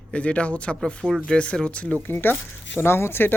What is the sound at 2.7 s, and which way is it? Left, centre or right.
Speech, left.